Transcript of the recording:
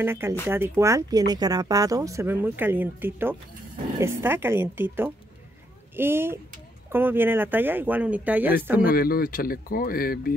Buena calidad igual, viene grabado, se ve muy calientito, está calientito. Y ¿cómo viene la talla? Igual unitalla. Este modelo de chaleco